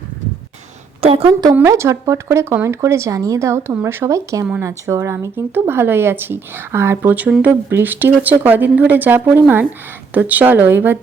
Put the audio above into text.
তো এখন তোমরা ঝটপট করে কমেন্ট করে জানিয়ে দাও তোমরা সবাই কেমন আছো। আর আমি কিন্তু ভালোই আছি। আর প্রচণ্ড বৃষ্টি হচ্ছে কদিন ধরে যা পরিমাণ। তো চলো এবার।